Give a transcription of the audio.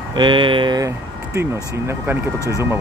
Κτήνος είναι, έχω κάνει και το ξεζούμ.